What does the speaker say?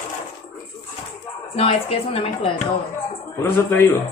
No, es que es una mezcla de todo. Por eso te digo.